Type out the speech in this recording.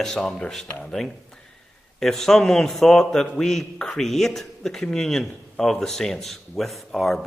Misunderstanding if someone thought that we create the communion of the saints with our